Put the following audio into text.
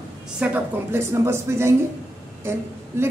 Set of complex numbers पे जाएंगे and.